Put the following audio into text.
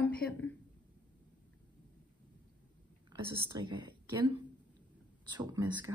Om pinden. Og så strikker jeg igen to masker.